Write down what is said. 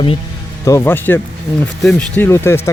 To właśnie w tym sztilu to jest.